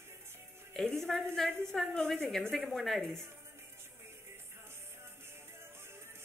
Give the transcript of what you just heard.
80s vibes and 90s vibes? What are we thinking? I'm thinking more 90s.